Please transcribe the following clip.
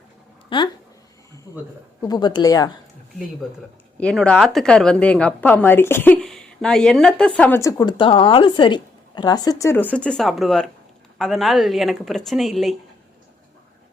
ஆ, உப்பு பத்தலையா? இட்லிக்கு பத்தல. என்னோட ஆத்துக்கார் வந்து எங்கள் அப்பா மாதிரி, நான் என்னத்தை சமைச்சு கொடுத்தாலும் சரி ரசித்து ருசித்து சாப்பிடுவார். அதனால் எனக்கு பிரச்சனை இல்லை.